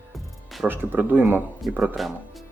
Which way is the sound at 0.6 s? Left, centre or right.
Right.